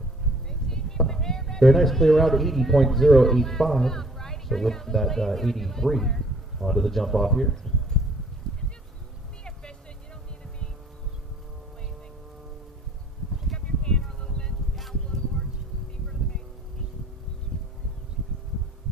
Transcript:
Very nice, clear round 80.085. So with that 83 onto the jump off here. And just be efficient. You don't need to be blazing. Pick up your canter a little bit, down a little more, deeper to the base.